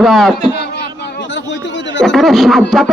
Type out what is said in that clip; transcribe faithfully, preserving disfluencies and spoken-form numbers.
এখানে সাজ্জাদ।